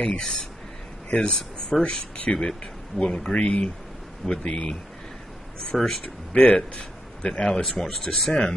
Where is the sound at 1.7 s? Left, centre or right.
Left.